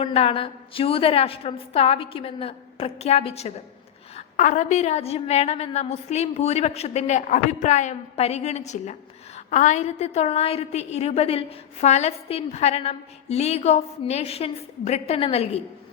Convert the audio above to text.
കൊണ്ടാണ് ജൂതരാഷ്ട്രം സ്ഥാപിക്കുമെന്ന് പ്രഖ്യാപിച്ചത്. അറബി രാജ്യം വേണമെന്ന മുസ്ലിം ഭൂരിപക്ഷത്തിന്റെ അഭിപ്രായം പരിഗണിച്ചില്ല. 1920-ൽ ഫലസ്തീൻ ഭരണം ലീഗ് ഓഫ് നേഷൻസ് ബ്രിട്ടന് നൽകി.